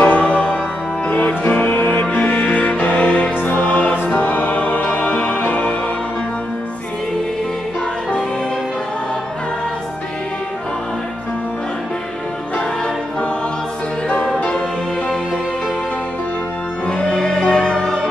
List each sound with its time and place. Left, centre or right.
0.0 s music: left
5.4 s music: left
16.8 s music: centre